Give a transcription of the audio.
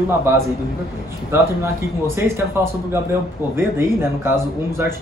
Na base aí do River Plate. E para terminar aqui com vocês, quero falar sobre o Gabriel Poveda aí, né, no caso, um dos artilheiros.